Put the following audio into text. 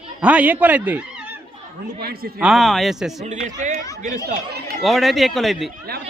Equal అయిద్ది. 2 points. Yes. రెండు చేస్తే గెలుస్తావు. ఒకటైతే ఈక్వల్ అయిద్ది. లేకపోతే.